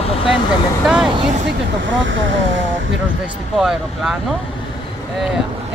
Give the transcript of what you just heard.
Από 5 λεπτά ήρθε και το πρώτο πυροσβεστικό αεροπλάνο.